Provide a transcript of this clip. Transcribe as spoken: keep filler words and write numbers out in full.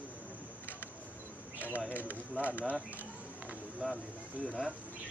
เอาไว้ให้ลูกหลานนะ ให้ลูกหลานเรียนหนังสือนะ